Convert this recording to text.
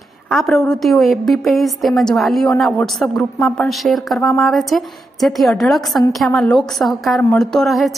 આ પ્રવૃત્તિઓ FB page તેમજ વાલીઓના વોટ્સઅપ ગ્રુપમાં પણ શેર કરવામાં આવે છે, જેથી અઢળક સંખ્યામાં લોક સહકાર મળતો રહે છે.